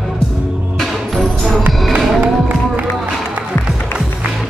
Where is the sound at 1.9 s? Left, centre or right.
Right.